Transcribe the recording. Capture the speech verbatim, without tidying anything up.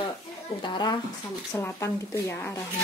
Utara, selatan gitu ya arahnya.